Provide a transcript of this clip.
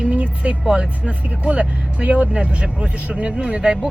І мені в цей палець, наскільки коле, ну я одне дуже прошу, щоб не, ну, не дай Бог.